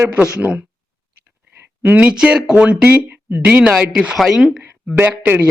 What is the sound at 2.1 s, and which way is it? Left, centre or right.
Speech, centre.